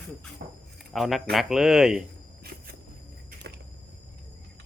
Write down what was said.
เอาหนักๆ เลย